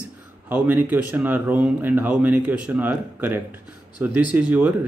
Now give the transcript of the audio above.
How many questions are wrong and how many questions are correct. So this is your